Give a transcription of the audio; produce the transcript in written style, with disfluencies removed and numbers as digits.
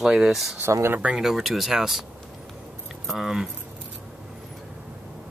Play this, so I'm gonna bring it over to his house.